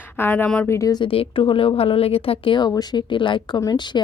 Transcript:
আর আমার ভিডিও যদি একটু হলেও ভালো লেগে থাকে অবশ্যই একটি like, comment, share.